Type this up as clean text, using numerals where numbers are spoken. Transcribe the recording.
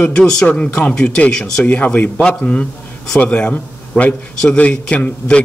do certain computation. So you have a button for them, right? So they can